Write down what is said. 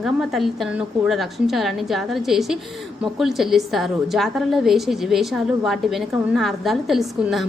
గంగమ్మ తల్లి తనను కూడా రక్షించాలని జాతర చేసి మొక్కులు చెల్లిస్తారు. జాతరలో వేసే వేషాలు, వాటి వెనుక ఉన్న అర్థాలు తెలుసుకుందాం.